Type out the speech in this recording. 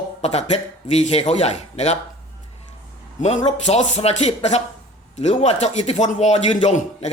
ประตักเพชร VK เขาใหญ่นะครับ เมืองรบสอสระคีบนะครับ หรือว่าเจ้าอิทธิพลวอยืนยงนะ